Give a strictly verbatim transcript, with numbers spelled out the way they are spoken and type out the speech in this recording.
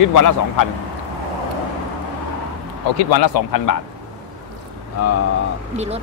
คิดวันละสองพัน เขาคิดวันละสองพันบาท เอ่อ มีรถ